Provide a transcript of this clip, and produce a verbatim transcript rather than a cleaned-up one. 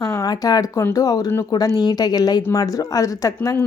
ಆಟ ಆಡಿಕೊಂಡು ಅವರನ್ನು ಕೂಡ ನೀಟಾಗೆಲ್ಲ ಇದು ಮಾಡಿದ್ರು. ಅದ್ರ ತಕ್ಕನಂಗೆ.